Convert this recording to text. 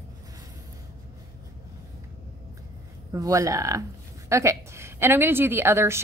Voila. Okay, and I'm gonna do the other